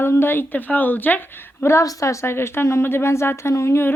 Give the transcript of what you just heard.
Kanalımda ilk defa olacak. Brawl Stars arkadaşlar. Normalde ben zaten oynuyorum.